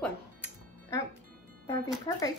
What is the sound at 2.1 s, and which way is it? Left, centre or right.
Speech, centre.